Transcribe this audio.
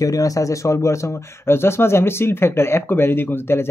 Theory अनुसार चाहिँ solve गर्छौँ र जसमा चाहिँ हामीले सिल फ्याक्टर एफको भ्यालु दिएको हुन्छ, त्यसलाई।